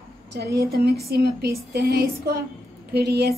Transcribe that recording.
चलिए तो मिक्सी में पीसते हैं इसको, फिर ये।